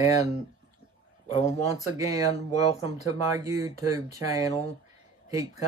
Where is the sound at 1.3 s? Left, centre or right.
Left.